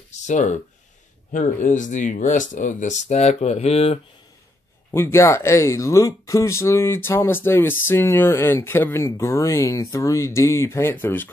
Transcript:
So, here is the rest of the stack right here. We got a Luke Kuechly, Thomas Davis Sr., and Kevin Green 3D Panthers.